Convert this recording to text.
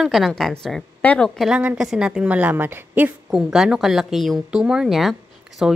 Ka ng cancer. Pero kailangan kasi natin malaman if kung gaano kalaki yung tumor niya. So,